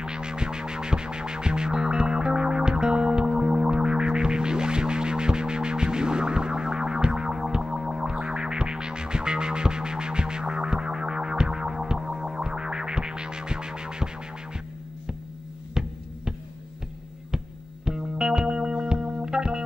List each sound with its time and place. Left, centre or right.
0.0 s music: right
15.8 s music: centre
17.8 s music: centre